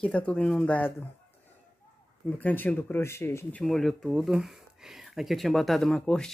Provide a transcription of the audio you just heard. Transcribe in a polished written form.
Aqui tá tudo inundado. No cantinho do crochê, a gente molhou tudo. Aqui eu tinha botado uma cortina.